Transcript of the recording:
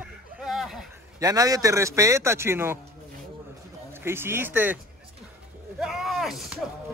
Ya nadie te respeta, chino. ¿Qué hiciste?